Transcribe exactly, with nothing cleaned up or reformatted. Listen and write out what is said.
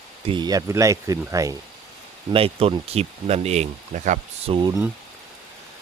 ที่แอดวิไลขึ้นให้ ในต้นคลิปนั่นเองนะครับศูนย์